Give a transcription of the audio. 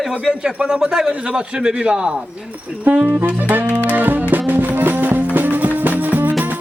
W objęciach pana młodego nie zobaczymy, wiwat!